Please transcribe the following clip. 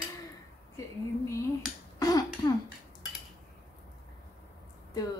Kayak gini. Tuh.